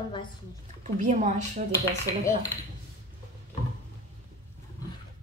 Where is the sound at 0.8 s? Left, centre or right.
Right.